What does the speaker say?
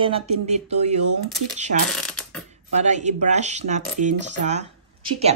Natin dito yung ketchup para i-brush natin sa chicken.